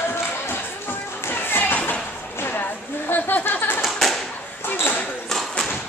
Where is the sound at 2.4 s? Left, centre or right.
Left.